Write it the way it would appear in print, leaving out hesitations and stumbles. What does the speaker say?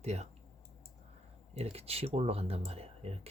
돼요. 이렇게 치고 올라간단 말이에요. 이렇게.